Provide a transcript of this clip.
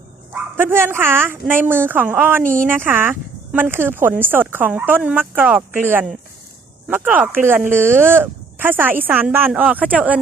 เพื่อนๆคะในมือของอ้อนี้นะคะ มันคือผลสดของต้นมะกอกเกลื่อน มะกอกเกลื่อนหรือภาษาอีสานบ้านอ้อเขาเจ้าเอิ้น